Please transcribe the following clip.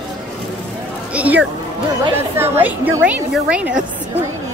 Uranus.